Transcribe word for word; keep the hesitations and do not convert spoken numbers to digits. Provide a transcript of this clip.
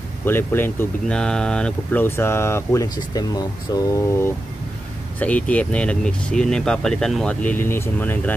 Kulay pula yung tubig na nagpo-flow sa cooling system mo. So sa A T F na yun nagmix, yun na yung papalitan mo at lilinisin mo na yung